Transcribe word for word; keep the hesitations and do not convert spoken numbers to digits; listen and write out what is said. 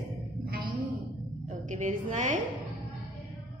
Nine. Okay, where is nine?